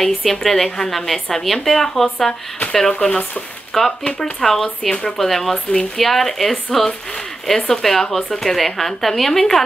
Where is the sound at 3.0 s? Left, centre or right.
Left.